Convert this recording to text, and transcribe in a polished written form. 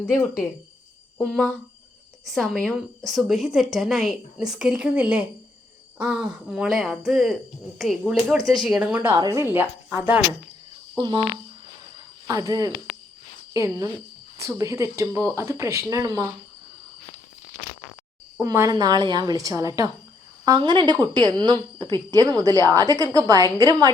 എന്തേ കുട്ടിയെ? ഉമ്മ, സമയം സുബഹി തെറ്റാനായി, നിസ്കരിക്കുന്നില്ലേ? ആ മോളെ, അത് എനിക്ക് ഗുളിക കുടിച്ച ക്ഷീണം കൊണ്ട് അറിയണില്ല, അതാണ്. ഉമ്മ, അത് എന്നും സുബഹി തെറ്റുമ്പോൾ അത് പ്രശ്നമാണ് ഉമ്മ. ഉമ്മാനെ നാളെ ഞാൻ വിളിച്ചോളാം കേട്ടോ. അങ്ങനെ എന്റെ കുട്ടി എന്നും പിറ്റേന്ന് മുതൽ ആദ്യമൊക്കെ എനിക്ക് ഭയങ്കര മടി.